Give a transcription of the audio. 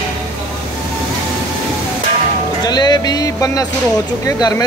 जलेबी बनना शुरू हो चुकी है घर में।